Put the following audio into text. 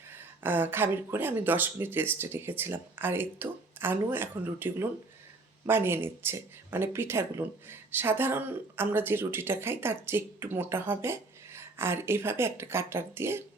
খামির করে আমি 10 মিনিট রেস্টে রেখেছিলাম। আর এই তো আনু এখন রুটিগুলো বানিয়ে নিচ্ছে, মানে পিঠাগুলো। সাধারণ আমরা যে রুটিটা খাই তার চেয়ে একটু মোটা হবে। আর এভাবে একটা কাটার দিয়ে।